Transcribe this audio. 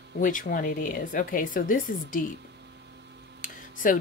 which one it is. Okay, so this is Deep. So